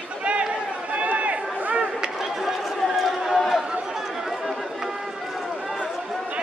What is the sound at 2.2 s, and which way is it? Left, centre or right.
Chatter, centre.